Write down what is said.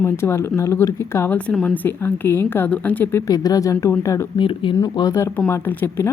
మంచివాళ్ళు, నలుగురికి కావాల్సిన మనిషి, ఆమెకి ఏం కాదు అని చెప్పి పెద్దిరాజు అంటూ ఉంటాడు. మీరు ఎన్నో ఓదార్పు మాటలు చెప్పినా.